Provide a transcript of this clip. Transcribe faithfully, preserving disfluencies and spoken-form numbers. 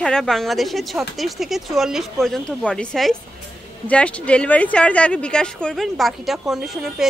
সারা বাংলাদেশে ছত্রিশ থেকে চুয়াল্লিশ পর্যন্ত body size. Just delivery charge আগে বিকাশ করবেন, বাকিটা কন্ডিশনে পেয়ে।